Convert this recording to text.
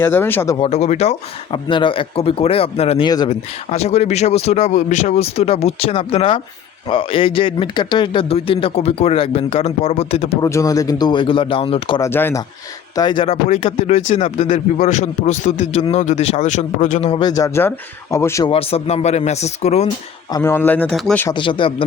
যাবেন, সাথে ফটোকপিটাও আপনারা এক কপি করে আপনারা নিয়ে যাবেন। আশা করি বিষয়বস্তুটা বুঝছেন আপনারা। এই যে অ্যাডমিট কার্ডটা, এটা দুই তিনটা কপি করে রাখবেন, কারণ পরবর্তীতে প্রয়োজন হলে কিন্তু এগুলো ডাউনলোড করা যায় না। তাই যারা পরীক্ষার্থী রয়েছেন, আপনাদের প্রিপারেশন প্রস্তুতির জন্য যদি সাজেশন প্রয়োজন হবে যার যার, অবশ্যই হোয়াটসঅ্যাপ নাম্বারে মেসেজ করুন। আমি অনলাইনে থাকলে সাথে সাথে আপনার।